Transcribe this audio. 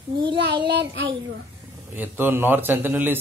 Nil Island आइलो। ये तो नॉर्थ सेंटिनली।